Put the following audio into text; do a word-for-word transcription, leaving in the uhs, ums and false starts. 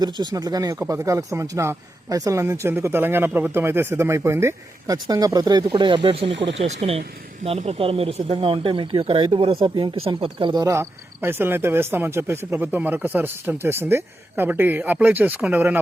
ఎదురు చూసినట్లుగానే ఈ యొక్క పథకాలకు సంబంధించిన పైసలను అందించేందుకు తెలంగాణ ప్రభుత్వం అయితే సిద్ధమైపోయింది. ఖచ్చితంగా ప్రతి రైతు కూడా ఈ అప్డేట్స్ అన్ని కూడా చేసుకుని దాని ప్రకారం మీరు సిద్ధంగా ఉంటే మీకు ఈ యొక్క రైతు భరోసా, పీఎం కిసాన్ పథకాల ద్వారా పైసలను అయితే వేస్తామని చెప్పేసి ప్రభుత్వం మరొకసారి స్పష్టం చేసింది. కాబట్టి అప్లై చేసుకోండి ఎవరైనా.